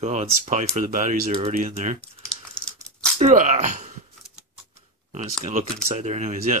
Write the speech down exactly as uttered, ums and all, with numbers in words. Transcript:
Oh, it's probably for the batteries that are already in there. I'm just gonna look inside there anyways. Yeah,